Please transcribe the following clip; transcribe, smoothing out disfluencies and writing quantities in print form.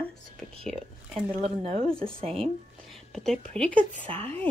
Super cute. And the little nose the same, but they're pretty good size.